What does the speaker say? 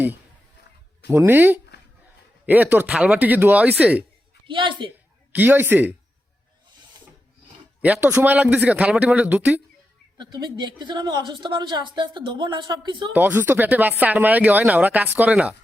মুন্নি, এ তোর থালবাটি কি ধোয়া হইছে? কি আছে? কি হইছে? এত সময় লাগতেছে কেন থালবাটি মানে ধুতি? তা তুমি দেখতেছো না আমি অসুস্থ মানুষ, আস্তে আস্তে ধোবো না সবকিছু? তো অসুস্থ পেটে বাচ্চা আর মায়ে গিয়ে হয় না, ওরা কাজ করে না।